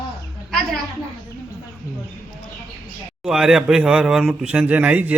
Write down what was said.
આજ રાતના. તો આર્યા ભાઈ હવાર હવારમાં ટ્યુશન જઈને આવી ગયા.